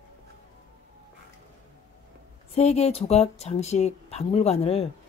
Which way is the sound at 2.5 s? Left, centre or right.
Centre.